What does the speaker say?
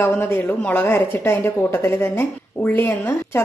ആവുന്നതേ ഉള്ളൂ. മുളക് അരച്ചിട്ട് അതിന്റെ കൂട്ടത്തിൽ തന്നെ ഉള്ളി എന്ന്.